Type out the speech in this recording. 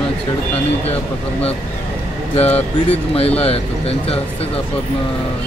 छेडखानीच्या प्रकरणात ज्या पीडित महिला आहेत, त्यांच्या हस्तेच आपण.